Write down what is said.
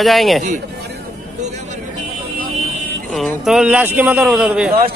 जाएंगे जी। तो लास्ट कीमत और बता दो भैया। लास्ट।